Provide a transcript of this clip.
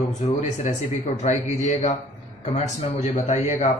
लोग ज़रूर इस रेसिपी को ट्राई कीजिएगा, कमेंट्स में मुझे बताइएगा।